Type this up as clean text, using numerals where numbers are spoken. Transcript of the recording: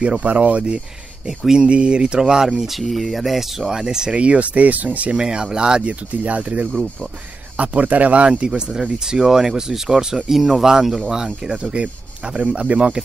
Piero Parodi, e quindi ritrovarmici adesso ad essere io stesso insieme a Vladi e tutti gli altri del gruppo a portare avanti questa tradizione, questo discorso, innovandolo anche, dato che abbiamo anche